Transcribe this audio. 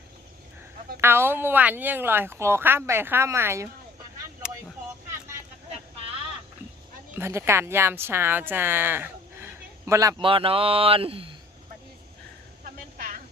เอาเมื่อวานนี้ยังลอยคอข้ามไปข้ามมาอยู่ บรรยากาศยามเช้าจ้า บ่หลับบ่นอน ถ้าแม่นปลา